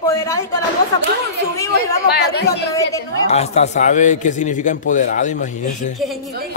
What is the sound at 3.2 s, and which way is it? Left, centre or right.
A man's voice, left.